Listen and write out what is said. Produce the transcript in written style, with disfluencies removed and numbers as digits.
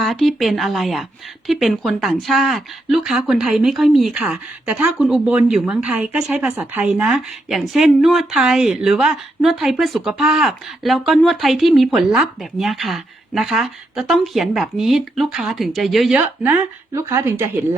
ที่เป็นอะไรอ่ะ ที่เป็นคนต่างชาติ ลูกค้าคนไทยไม่ค่อยมีค่ะ แต่ถ้าคุณอุบลอยู่เมืองไทยก็ใช้ภาษาไทยนะ อย่างเช่น นวดไทยหรือว่านวดไทยเพื่อสุขภาพ แล้วก็นวดไทยที่มีผลลัพธ์แบบเนี้ยค่ะนะคะ จะต้องเขียนแบบนี้ลูกค้าถึงจะเยอะๆนะ ลูกค้าถึงจะเห็น